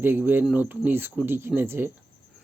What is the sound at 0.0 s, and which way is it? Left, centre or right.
Speech, right.